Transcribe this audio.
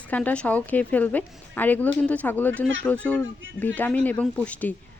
মাঝখানটা সহ খেয়ে ফেলবে। আর এগুলো কিন্তু ছাগলের জন্য প্রচুর ভিটামিন এবং পুষ্টি।